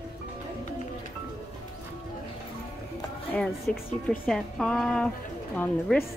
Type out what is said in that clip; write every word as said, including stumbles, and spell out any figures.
And sixty percent off on the wrist.